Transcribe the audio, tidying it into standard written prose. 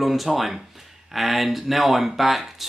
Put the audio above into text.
Long time. And now I'm back.